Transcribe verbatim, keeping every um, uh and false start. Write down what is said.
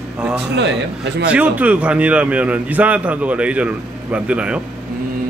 아. chiller예요. 다시 말해서 씨오투 관이라면은 이산화탄소가 레이저를 만드나요? 음.